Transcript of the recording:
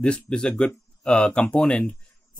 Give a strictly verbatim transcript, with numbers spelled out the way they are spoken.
This is a good, uh, component.